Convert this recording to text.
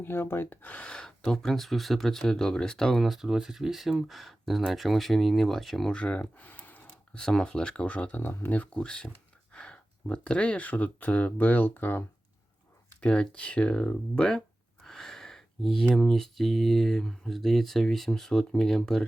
ГБ, то в принципі все працює добре. Ставив на 128, не знаю, чомусь він її не бачить, може, сама флешка вшатана, не в курсі. Батарея, що тут, БЛК 5B. Ємність її, здається, 800 мАч.